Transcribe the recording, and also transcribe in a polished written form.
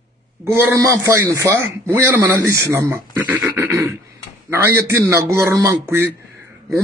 Gouvernement fa une fois, muxu ɲɛrɛma na liste nan ma. Naxan yɛti na gouvernement kui, muxu.